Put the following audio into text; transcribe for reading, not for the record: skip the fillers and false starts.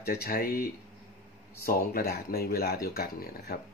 จะใช้ 2 กระดาษในเวลาเดียวกันเนี่ยนะครับ